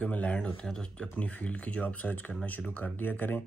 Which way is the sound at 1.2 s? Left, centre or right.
Left.